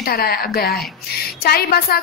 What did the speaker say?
ठहराया गया है। चाईबासा।